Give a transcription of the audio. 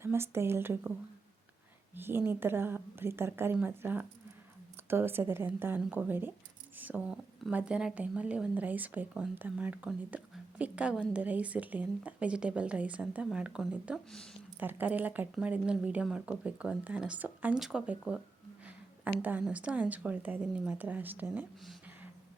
ನಮಸ್ತೆ ಎಲ್ರಿಗೂ. ಏನು ಈ ಥರ ಬರೀ ತರಕಾರಿ ಮಾತ್ರ ತೋರಿಸ್ತಿದ್ದಾರೆ ಅಂತ ಅಂದ್ಕೋಬೇಡಿ. ಸೊ ಮಧ್ಯಾಹ್ನ ಟೈಮಲ್ಲಿ ಒಂದು ರೈಸ್ ಬೇಕು ಅಂತ ಮಾಡ್ಕೊಂಡಿದ್ದು. ಕ್ವಿಕ್ಕಾಗಿ ಒಂದು ರೈಸ್ ಇರಲಿ ಅಂತ ವೆಜಿಟೇಬಲ್ ರೈಸ್ ಅಂತ ಮಾಡ್ಕೊಂಡಿದ್ದು. ತರಕಾರಿ ಎಲ್ಲ ಕಟ್ ಮಾಡಿದ್ಮೇಲೆ ವೀಡಿಯೋ ಮಾಡ್ಕೋಬೇಕು ಅಂತ ಅನ್ನಿಸ್ತು, ಹಂಚ್ಕೋಬೇಕು ಅಂತ ಅನ್ನಿಸ್ತು, ಹಂಚ್ಕೊಳ್ತಾ ಇದ್ದೀನಿ ನಿಮ್ಮ ಹತ್ರ ಅಷ್ಟೇ.